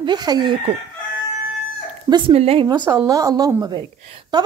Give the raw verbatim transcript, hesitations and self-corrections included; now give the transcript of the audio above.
بيحييكم. بسم الله ما شاء الله، اللهم بارك. طبعا.